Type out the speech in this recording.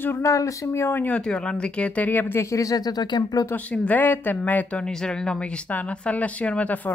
Ζουρνάλ σημειώνει ότι η ολλανδική εταιρεία που διαχειρίζεται το Κεμπλούτο συνδέεται με τον Ισραηλινό μεγιστάνα θαλασσίων μεταφορών.